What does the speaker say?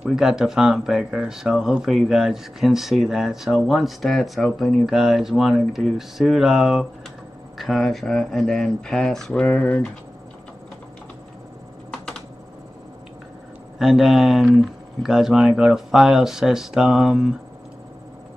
We got the font bigger, so hopefully you guys can see that. So once that's open, you guys want to do sudo Caja and then password, and then you guys want to go to file system.